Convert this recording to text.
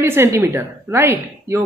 Centimeter, right?